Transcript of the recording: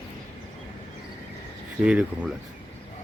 সেই রকম লাগছে।